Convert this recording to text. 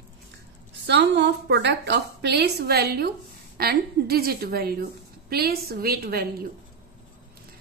Sum of product of place value and digit value, place weight value.